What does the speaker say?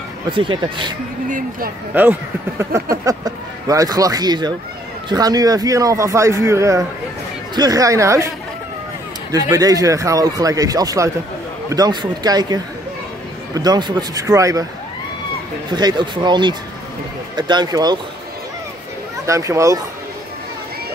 Wat zit jij te... Meneer moet lachen. Oh. We uitgelachen hier zo. Dus we gaan nu 4,5 à 5 uur terugrijden naar huis. Dus bij deze gaan we ook gelijk even afsluiten. Bedankt voor het kijken. Bedankt voor het subscriben. Vergeet ook vooral niet het duimpje omhoog. Duimpje omhoog.